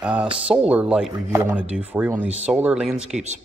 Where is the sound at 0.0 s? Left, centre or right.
Centre.